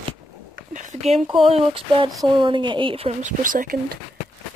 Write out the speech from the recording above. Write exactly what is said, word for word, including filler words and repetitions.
If the game quality looks bad, it's only running at eight frames per second.